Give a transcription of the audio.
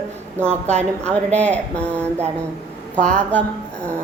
നോക്കാനും അവരുടെ എന്താണ് ഭാഗം.